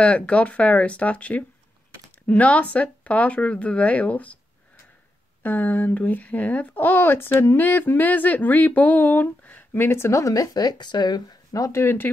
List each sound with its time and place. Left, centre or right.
0.0 s speech: centre
5.4 s speech: left
11.8 s speech: left